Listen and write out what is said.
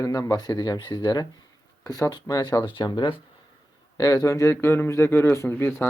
Bahsedeceğim sizlere. Kısa tutmaya çalışacağım biraz. Evet, öncelikle önümüzde görüyorsunuz bir tane.